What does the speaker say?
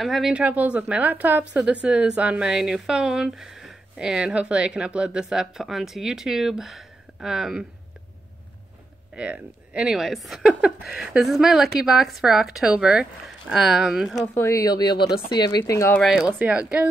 I'm having troubles with my laptop, so this is on my new phone, and hopefully I can upload this up onto YouTube. Anyways, this is my Luckybox for October. Hopefully you'll be able to see everything all right. We'll see how it goes.